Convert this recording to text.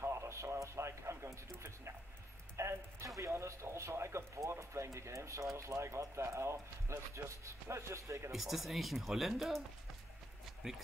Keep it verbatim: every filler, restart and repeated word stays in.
Harder, so I was like, I'm going to do this now. And to be honest, also I got bored of playing the game, so I was like, what the hell? Let's just let's just take it apart. Ist das eigentlich ein Holländer? Rick.